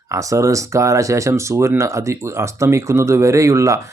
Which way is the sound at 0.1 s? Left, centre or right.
Right.